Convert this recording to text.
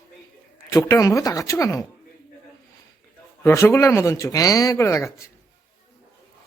চোখটা এরমভাবে তাকাচ্ছ কেন? রসগোল্লার মতন চোখ হ্যাঁ করে তাকাচ্ছে।